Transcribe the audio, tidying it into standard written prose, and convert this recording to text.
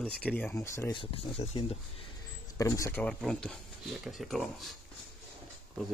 Les quería mostrar eso que estamos haciendo. Esperemos acabar pronto. Ya casi acabamos. Los